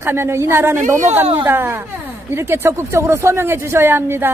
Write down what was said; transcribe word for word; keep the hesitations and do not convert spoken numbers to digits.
하면은 이 나라는 넘어갑니다. 이렇게 적극적으로 서명해 주셔야 합니다.